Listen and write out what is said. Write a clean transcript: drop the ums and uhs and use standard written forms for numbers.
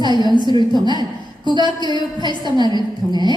연수를 통한 국악교육 활성화를 통해.